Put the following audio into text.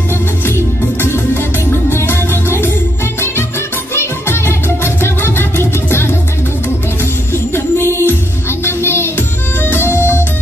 ബുദ്ധിയുള്ള പെണ്ണുങ്ങളാ ഞങ്ങള്. പെണ്ണിനത്ര ബുദ്ധിയുണ്ടായാലും പച്ചമാങ്ങ തീറ്റിച്ചാണ്. അന്നമ്മേ. അന്നമ്മേ.